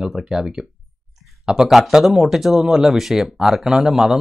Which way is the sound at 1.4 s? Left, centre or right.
Centre.